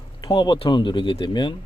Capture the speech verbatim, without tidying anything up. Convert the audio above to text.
통화 버튼을 누르게 되면.